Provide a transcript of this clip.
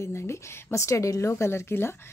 ఉందండి. Mustard yellow కలర్కి ఇలా.